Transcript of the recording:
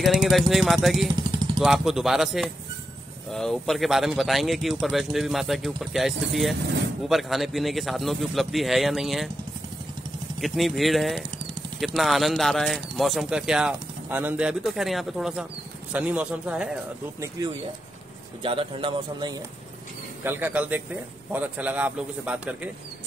करेंगे वैष्णो देवी माता की, तो आपको दोबारा से ऊपर के बारे में बताएंगे कि ऊपर वैष्णो देवी माता के ऊपर क्या स्थिति है, ऊपर खाने पीने के साधनों की उपलब्धि है या नहीं है, कितनी भीड़ है, कितना आनंद आ रहा है, मौसम का क्या आनंद है। अभी तो खैर यहाँ पे थोड़ा सा सनी मौसम सा है, धूप निकली हुई है, तो ज़्यादा ठंडा मौसम नहीं है। कल का कल देखते हैं। बहुत अच्छा लगा आप लोगों से बात करके।